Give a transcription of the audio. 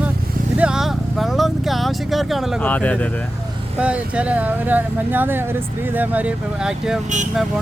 ഇത് ആ വെള്ളം എനിക്ക് ആവശ്യക്കാർക്കാണല്ലോ. അതെ അതെ അതെ. ഇപ്പൊ ചില ഒരു മഞ്ഞാന്ന് ഒരു സ്ത്രീ ഇതേമാതിരി ആക്റ്റീവ്.